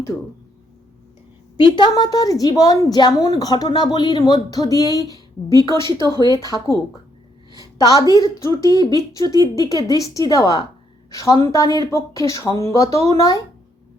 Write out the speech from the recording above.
কিন্তু পিতামাতার জীবন যেমন ঘটনাবলীর মধ্য দিয়েই বিকশিত হয়ে থাকুক, তাদের ত্রুটি বিচ্যুতির দিকে দৃষ্টি দেওয়া সন্তানের পক্ষে সঙ্গতও নয়।